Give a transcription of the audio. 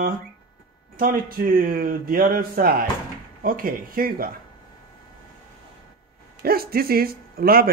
Turn it to the other side. Okay, here you go. Yes, this is Lavax